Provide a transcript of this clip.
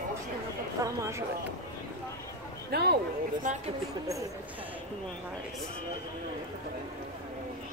Она подтормаживает. No, it's not gonna be me. Nice.